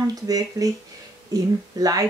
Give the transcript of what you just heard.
Wirklich im Leid.